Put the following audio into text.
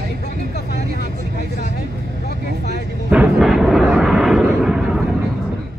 Rocket का fire यहाँ आपको दिखाई दे रहा है, rocket fire demonstration.